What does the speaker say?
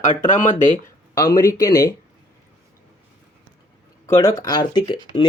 18मध्ये अमेरिकेने कडक आर्थिक.